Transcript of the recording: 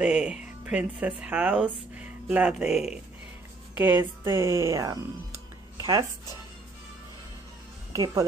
De Princess House, la de que es de Cast, que podemos.